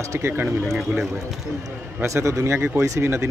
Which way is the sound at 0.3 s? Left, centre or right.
Right.